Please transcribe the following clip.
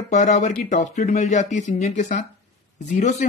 Per hour की top speed मिल जाती है इस इंजन के साथ। 0 से